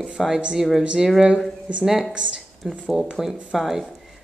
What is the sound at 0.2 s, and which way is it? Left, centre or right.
Speech, centre.